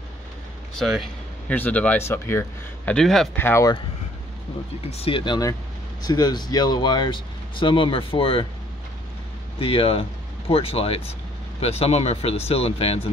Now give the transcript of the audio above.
So here's the device up here. I do have power. I don't know if you can see it down there. See those yellow wires? Some of them are for the porch lights, but some of them are for the ceiling fans, and